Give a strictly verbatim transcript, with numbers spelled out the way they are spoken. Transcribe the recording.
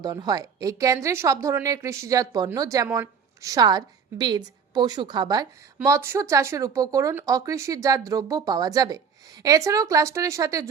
হয়। এই কেন্দ্রে সব ধরনের কৃষিজাত পণ্য যেমন সার, বীজ, পশু খাবার, মৎস্য চাষের উপকরণ, অকৃষিজাত দ্রব্য পাওয়া যাবে। এছাড়াও ক্লাস্টারের সাথে।